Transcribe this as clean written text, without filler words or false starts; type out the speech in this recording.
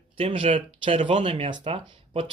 Tym, że czerwone miasta podczas